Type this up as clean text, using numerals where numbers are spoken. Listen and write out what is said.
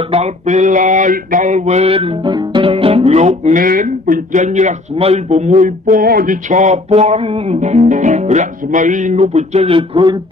ដល់ពេលឡាយដល់វេន លោកនេនបញ្ចេញរស្មី6ពណ៌ជាឆពាន់ រស្មីនោះបញ្ចេញឲ្យឃើញ។